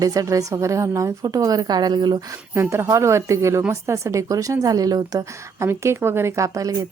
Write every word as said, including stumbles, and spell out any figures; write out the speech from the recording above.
Dress वगैरे घालून आम्ही फोटो वगैरे काढायला गेलो. नंतर हॉलवरती गेलो. मस्त असं डेकोरेशन झालेलं होतं. आम्ही केक वगैरे कापायला घेतला.